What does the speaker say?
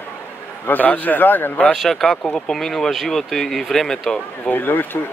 Was soll sie sagen? Was? Праша како го поминува животот и времето во Wie läuft